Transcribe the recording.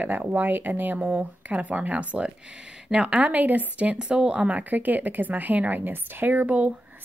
Got that white enamel kind of farmhouse look. Now, I made a stencil on my Cricut because my handwriting is terrible.